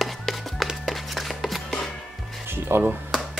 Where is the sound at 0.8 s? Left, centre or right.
Centre.